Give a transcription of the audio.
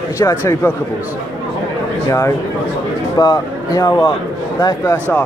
They should have had two bookables, you know. But you know what? Their first half.